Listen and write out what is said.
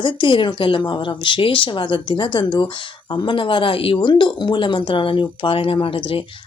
ಸವದತ್ತಿ ರೇಣುಕಾ ಯಲ್ಲಮ್ಮ ಅವರ ವಿಶೇಷವಾದ ದಿನದಂದು ಅಮ್ಮನವರ ಈ ಒಂದು ಮೂಲ ಮಂತ್ರವನ್ನು ನೀವು ಪಾರಾಯಣ ಮಾಡಿದ್ರೆ.